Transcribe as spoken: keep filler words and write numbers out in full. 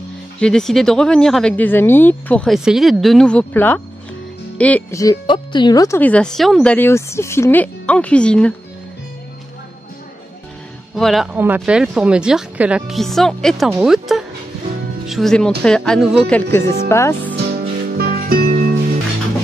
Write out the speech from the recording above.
J'ai décidé de revenir avec des amis pour essayer de nouveaux plats et j'ai obtenu l'autorisation d'aller aussi filmer en cuisine. Voilà, on m'appelle pour me dire que la cuisson est en route. Je vous ai montré à nouveau quelques espaces.